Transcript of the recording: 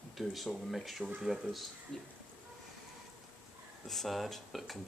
Do sort of a mixture with the others. Yeah. The third, but can.